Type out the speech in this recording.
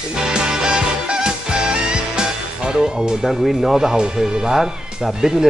ها رو آوردن روی ناو هواپیمابر و بدون.